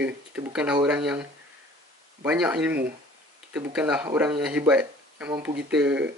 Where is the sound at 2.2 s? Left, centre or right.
Centre.